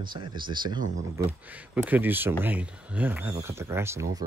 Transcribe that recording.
Inside, as they say, huh, little boo. We could use some rain. Yeah, I haven't cut the grass in over.